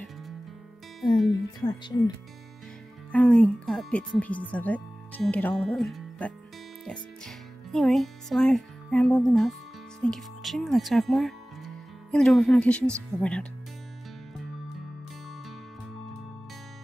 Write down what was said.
collection. I only got bits and pieces of it, didn't get all of them, but yes. Anyway, so I rambled enough. So thank you for watching. Like, subscribe for more. Ring the door for notifications. Over and out.